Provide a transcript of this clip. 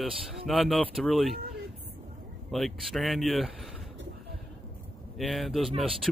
This not enough to really like strand you, and it doesn't mess too